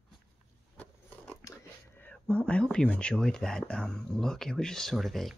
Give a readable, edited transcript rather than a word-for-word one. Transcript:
Well, I hope you enjoyed that look. It was just sort of a